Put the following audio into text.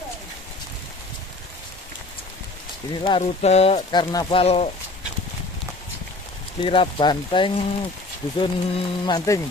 Inilah rute karnaval Kirab Banteng Dusun Manting.